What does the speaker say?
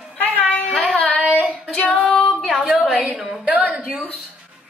Hej hej. Hej hej. Joke, vi afslutter ikke endnu. Joe and the Juice.